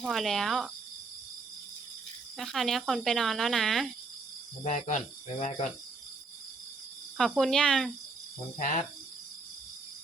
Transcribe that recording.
พอแล้ว แล้วคราวนี้คนไปนอนแล้วนะ บ๊ายบายก่อนบ๊ายบายก่อน ขอบคุณยัง ขอบคุณครับ